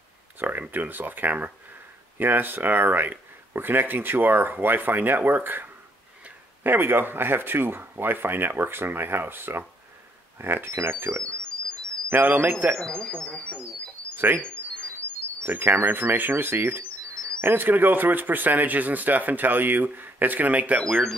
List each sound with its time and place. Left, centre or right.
0.4 s speech: right
12.1 s speech: right
12.7 s speech: centre
14.1 s a sound: right
15.4 s speech: right